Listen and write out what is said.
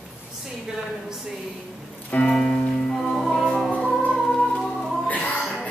C below middle C.